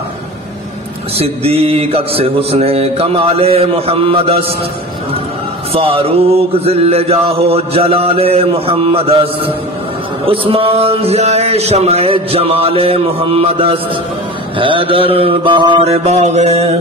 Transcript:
सिद्दीक अक्स हुस्न कमाल मोहम्मद अस्त, फारूक ज़िल्ल जाहो जलाल मोहम्मद अस्त, उस्मान ज़ियाए शमए जमाल मोहम्मद अस्त, हैदर बहार बाग़।